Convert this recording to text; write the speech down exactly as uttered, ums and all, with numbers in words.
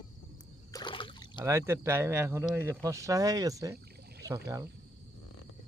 রাইতের টাইম এখনো এই যে ফর্সা হয়ে গেছে সকাল।